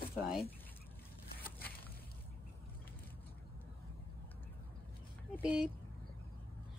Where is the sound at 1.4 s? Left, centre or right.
Left.